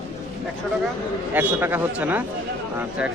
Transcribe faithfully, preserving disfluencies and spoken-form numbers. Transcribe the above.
একশো টাকা। একশো টাকা হচ্ছে না? আচ্ছা।